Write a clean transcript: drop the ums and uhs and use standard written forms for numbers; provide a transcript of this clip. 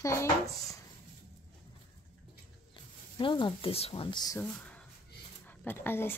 Things. I love this one, so, but as I